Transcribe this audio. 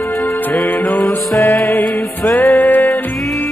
Che non sei felice.